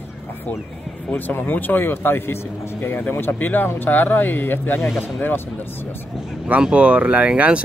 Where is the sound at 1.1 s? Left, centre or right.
Left.